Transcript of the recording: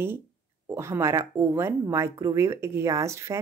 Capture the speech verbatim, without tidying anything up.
हमारा oven, microwave, exhaust fan.